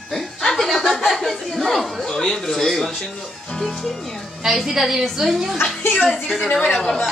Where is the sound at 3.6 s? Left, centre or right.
Centre.